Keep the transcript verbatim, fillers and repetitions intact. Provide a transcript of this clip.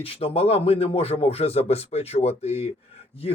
Мала, ми не можемо вже забезпечувати їх.